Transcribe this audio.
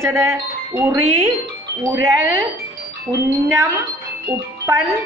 ഉറി, ഉരൽ, ഉന്നം, ഉപ്പൻ.